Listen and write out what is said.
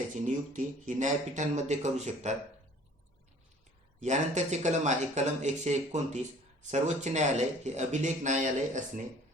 नियुक्ती ही न्यायपीठांमध्ये करू शकतात. यानंतरचे कलम आहे कलम 129, सर्वोच्च न्यायालय हे अभिलेख न्यायालय असणे.